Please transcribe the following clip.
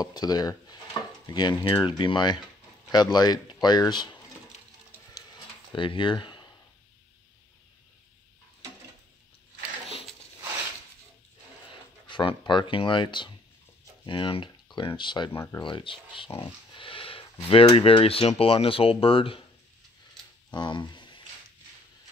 Up to there. Again, here would be my headlight wires right here. Front parking lights and clearance side marker lights. So very, very simple on this old bird.